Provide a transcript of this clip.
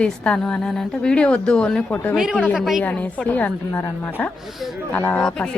తీస్తాను అని అంటే వీడియో వద్దు, ఓన్లీ ఫోటో తీయండి అనేసి అంటున్నారు అనమాట. అలా.